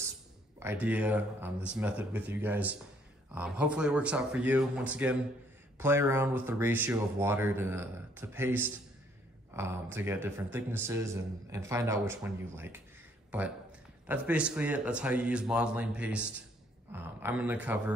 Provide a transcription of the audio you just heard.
Idea, this method with you guys. Hopefully it works out for you. Once again, play around with the ratio of water to paste to get different thicknesses and find out which one you like. But that's basically it. That's how you use modeling paste. I'm gonna cover